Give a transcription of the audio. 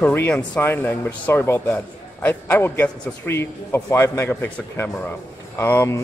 Korean Sign Language, sorry about that. I would guess it's a 3 or 5 megapixel camera.